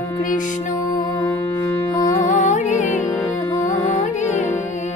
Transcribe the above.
Krishna Hare Hare.